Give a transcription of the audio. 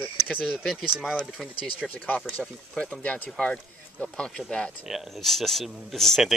Because there's a thin piece of mylar between the two strips of copper, so if you put them down too hard, you'll puncture that. Yeah, it's the same thing.